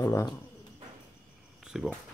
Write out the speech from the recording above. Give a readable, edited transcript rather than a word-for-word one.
Voilà, c'est bon.